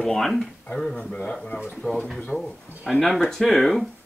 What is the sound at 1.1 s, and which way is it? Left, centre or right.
Speech, centre.